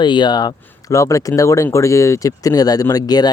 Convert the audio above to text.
ఇక లోపల కింద కూడా ఇంకోటి చెప్తుంది కదా, అది మన గేర్.